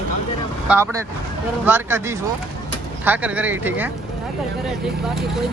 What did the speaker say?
પણ આપણે દ્વારકાધીશ હો, ઠાકર કરે ઠીક હે. ઠાકર કરે ઠીક, બાકી કોઈ.